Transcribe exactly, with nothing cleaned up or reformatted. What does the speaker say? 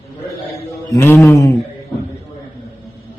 నేను.